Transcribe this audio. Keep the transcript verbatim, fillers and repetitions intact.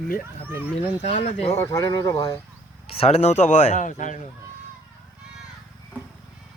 आपले मिलन आलं ते. हो, साडेनऊचा भाव आहे. साडेनऊचा भाव आहे. हा, साडेनऊ.